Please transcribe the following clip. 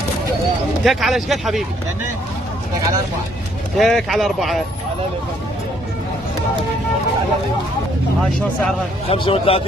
تك على ايش قد حبيبي؟ تك على 4. تك على 4. هاي شلون سعرها؟ 35.